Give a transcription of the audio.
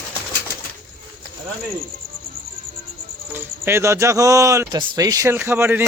এই দরজা খোল। একটা স্পেশাল খাবার এনে।